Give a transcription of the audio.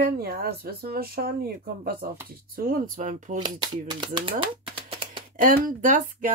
Ja, das wissen wir schon. Hier kommt was auf dich zu, und zwar im positiven Sinne. Das